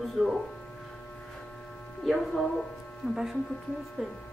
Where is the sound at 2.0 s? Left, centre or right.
Centre.